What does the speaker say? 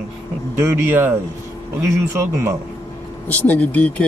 Dirty eyes. What is you talking about? This nigga DK.